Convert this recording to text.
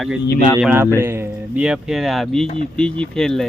એમાં પણ આપણે બે ફેર, આ બીજી ત્રીજી ફેર.